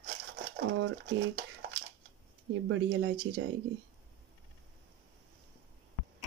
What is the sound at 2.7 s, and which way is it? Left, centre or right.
Speech, right.